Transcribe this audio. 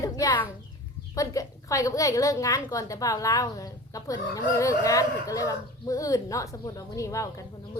ทุกอย่าง เพิ่นก็ข่อยกับเอื้อยก็เลิกงานก่อนแต่บ่าวลาวน่ะกับเพิ่นน่ะยังบ่ได้เลิกงานเพิ่นก็เลยว่ามื้ออื่นเนาะสมมุติว่ามื้อนี้เว้ากันเพิ่นว่ามื้อ